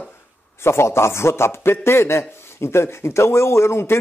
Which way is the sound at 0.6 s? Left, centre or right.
Left.